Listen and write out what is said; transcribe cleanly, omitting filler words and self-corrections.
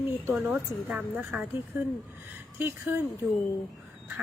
มีตัวโน้ตสีดำนะคะที่ขึ้นอยู่